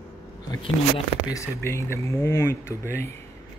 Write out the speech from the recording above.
Aqui não dá para perceber ainda muito bem.